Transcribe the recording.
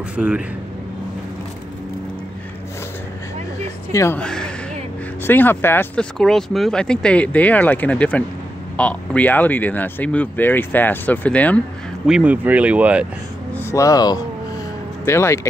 Food. You know, seeing how fast the squirrels move, I think they are like in a different reality than us. They move very fast. So for them, we move really what? Slow. They're like